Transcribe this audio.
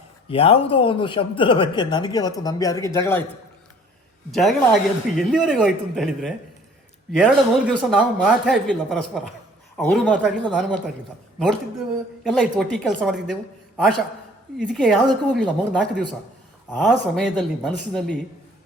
ಯಾವುದೋ ಒಂದು ಶಬ್ದದ ಬಗ್ಗೆ ನನಗೆ ಮತ್ತು ನಂಬಿಯಾರಿಗೆ ಜಗಳ ಆಯಿತು. ಜಗಳ ಆಗಿ ಅದು ಎಲ್ಲಿವರೆಗೆ ಹೋಯಿತು ಅಂತ ಹೇಳಿದರೆ, 2-3 ದಿವಸ ನಾವು ಮಾತಾಡಲಿಲ್ಲ ಪರಸ್ಪರ. ಅವರು ಮಾತಾಡಲಿಲ್ಲ, ನಾನು ಮಾತಾಡಲಿಲ್ಲ. ನೋಡ್ತಿದ್ದೆವು, ಎಲ್ಲ ಇತ್ತು, ಒಟ್ಟಿಗೆ ಕೆಲಸ ಮಾಡ್ತಿದ್ದೆವು. ಆಶಾ ಇದಕ್ಕೆ ಯಾವುದಕ್ಕೂ ಹೋಗಲಿಲ್ಲ 3-4 ದಿವಸ. ಆ ಸಮಯದಲ್ಲಿ ಮನಸ್ಸಿನಲ್ಲಿ.